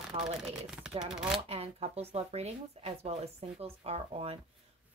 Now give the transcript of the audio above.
holidays. General and couples love readings, as well as singles, are on